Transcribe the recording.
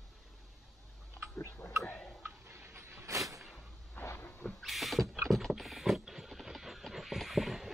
First layer.